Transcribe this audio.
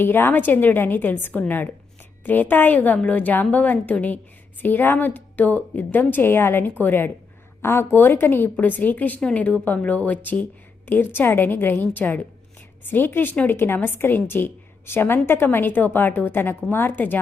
శ్రీరామచంద్రుడని తెలుసుకున్నాడు. త్రేతాయుగంలో జాంబవంతుని శ్రీరాముతో యుద్ధం చేయాలని కోరాడు. ఆ కోరికను ఇప్పుడు శ్రీకృష్ణుని రూపంలో వచ్చి తీర్చాడని గ్రహించాడు. శ్రీకృష్ణుడికి నమస్కరించి శమంతకమణితో పాటు తన కుమార్తె.